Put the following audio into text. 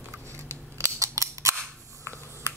(no speech)